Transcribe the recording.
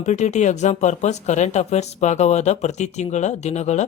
Competitive exam purpose current affairs ಭಾಗವಾದ ಪ್ರತಿ ತಿಂಗಳ ದಿನಗಳ.